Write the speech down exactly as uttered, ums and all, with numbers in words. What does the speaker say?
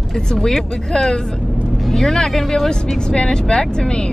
It's weird because you're not gonna be able to speak Spanish back to me.